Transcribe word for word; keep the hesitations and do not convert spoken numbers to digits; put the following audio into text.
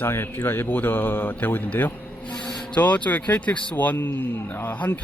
이상의 비가 예보되고 있는데요. 저쪽에 케이티엑스 원 한.